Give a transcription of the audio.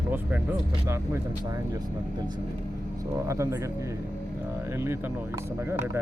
Close friend దాంట్లో ఇతనికి సహాయం చేస్తున్నట్టు తెలిసింది. సో అతని దగ్గరికి వెళ్ళి తను ఇస్తుండగా రెడ్.